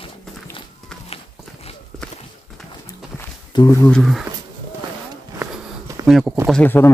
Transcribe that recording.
यहाँ कसैलाई सोधौँ।